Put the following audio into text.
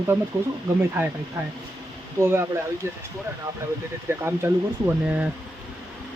હું તમને જ કહું છું, ગમે થાય કંઈક થાય. તો હવે આપણે આવી ગયા છે સ્ટોરે અને આપણે હવે ધીરે ધીરે કામ ચાલુ કરશું અને.